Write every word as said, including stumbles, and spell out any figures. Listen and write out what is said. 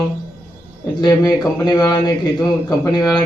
એટલે મેં કંપનીવાળાને કીધું, કંપનીવાળા.